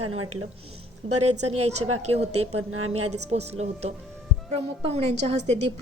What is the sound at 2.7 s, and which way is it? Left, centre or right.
Speech, right.